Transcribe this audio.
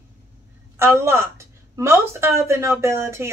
A lot. Most of the nobility